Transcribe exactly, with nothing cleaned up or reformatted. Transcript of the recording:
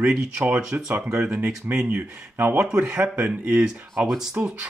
Already charged it, so I can go to the next menu. Now what would happen is I would still